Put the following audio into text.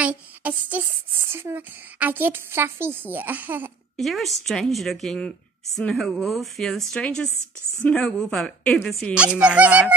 It's just, I get fluffy here. You're a strange looking snow wolf. You're the strangest snow wolf I've ever seen in my life.